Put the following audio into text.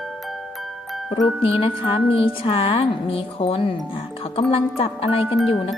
รูปนี้นะคะมีช้าง มีคนเขากำลังจับอะไรกันอยู่นะ